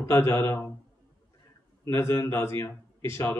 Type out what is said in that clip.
जा रहा हूँ। नज़रअंदाजियाँ, इशारों।